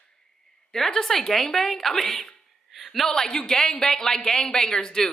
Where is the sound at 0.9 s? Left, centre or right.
Centre.